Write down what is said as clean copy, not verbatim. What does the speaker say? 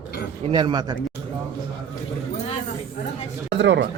ಇನ್ಯಾರು ಮಾತಾಡ್ತಾರೆ? ಅವರು.